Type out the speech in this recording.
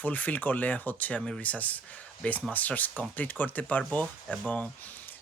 fulfil করলে হচ্ছে আমি research base masters complete করতে পারবো এবং